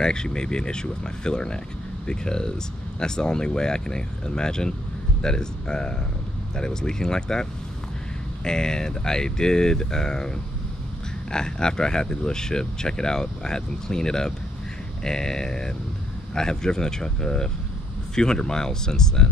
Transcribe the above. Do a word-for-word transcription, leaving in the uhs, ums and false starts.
Actually may be an issue with my filler neck, because that's the only way I can imagine that is uh, that it was leaking like that. And I did, um, after I had the dealership check it out, I had them clean it up, and I have driven the truck a few hundred miles since then.